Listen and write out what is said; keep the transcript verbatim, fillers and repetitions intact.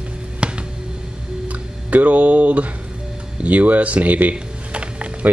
Good old U S Navy.